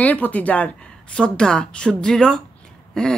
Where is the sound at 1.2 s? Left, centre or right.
Centre.